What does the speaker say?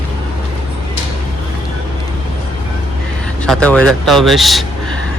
সাথে ওয়েদারটাও বেশ।